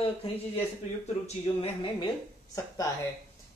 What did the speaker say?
खनिज जैसे प्रयुक्त रूप चीजों में हमें मिल सकता है।